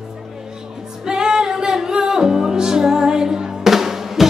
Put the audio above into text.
It's better than moonshine.